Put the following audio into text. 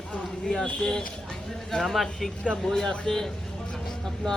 তসবি আছে, নামাজ শিক্ষা বই আছে আপনার।